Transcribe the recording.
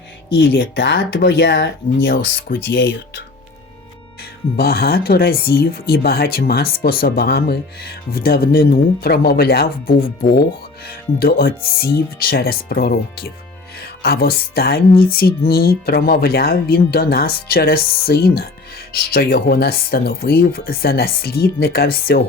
и лета твоя не оскудеют. Багато разів і багатьма способами в давнину промовляв був Бог до отців через пророків. А в останні ці дні промовляв Він до нас через Сина, що Його настановив за наслідника всього.